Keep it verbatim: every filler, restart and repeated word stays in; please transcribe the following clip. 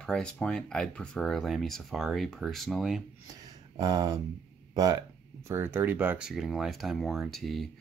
Price point, I'd prefer a Lamy Safari personally. Um, but for thirty bucks, you're getting a lifetime warranty.